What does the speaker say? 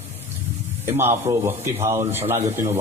એમાં આપણો ભક્તિભાવ અને શરણાગતિનો.